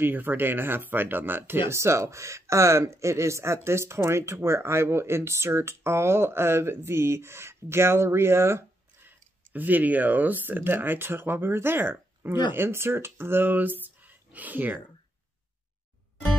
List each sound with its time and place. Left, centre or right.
0.0 s speech: right
9.5 s speech: right